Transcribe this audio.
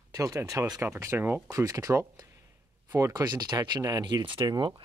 Tilt and telescopic steering wheel, cruise control, forward collision detection and heated steering wheel.